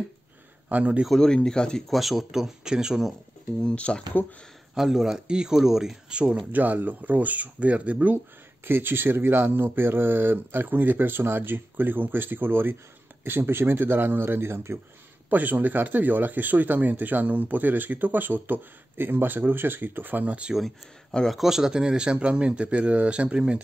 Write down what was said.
Hanno dei colori indicati qua sotto, ce ne sono un sacco. Allora, i colori sono giallo, rosso, verde, blu, che ci serviranno per alcuni dei personaggi, quelli con questi colori, e semplicemente daranno una rendita in più. Poi ci sono le carte viola che solitamente hanno un potere scritto qua sotto e in base a quello che c'è scritto fanno azioni. Allora, cosa da tenere sempre in mente.